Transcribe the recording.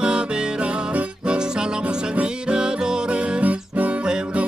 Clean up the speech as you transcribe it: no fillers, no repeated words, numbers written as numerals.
Vera, Los Álamos el Mirador, un pueblo.